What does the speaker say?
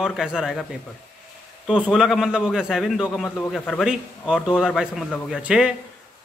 और कैसा रहेगा पेपर। तो 16 का मतलब हो गया 7, 2 का मतलब हो गया फरवरी और 2022 का मतलब हो गया 6।